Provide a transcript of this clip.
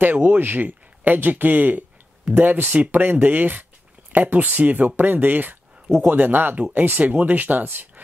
Até hoje é de que deve-se prender, é possível prender o condenado em segunda instância.